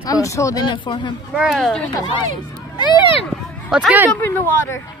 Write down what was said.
I'm just holding it for him. Bruh. What's good? I'm jumping in the water.